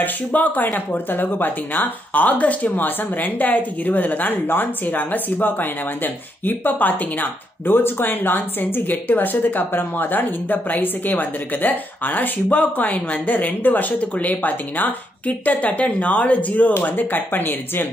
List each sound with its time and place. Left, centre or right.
0.0 s speech: left